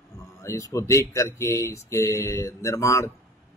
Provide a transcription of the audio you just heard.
इसको देख करके इसके निर्माण।